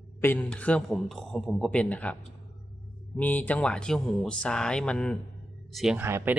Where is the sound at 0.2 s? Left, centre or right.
Centre.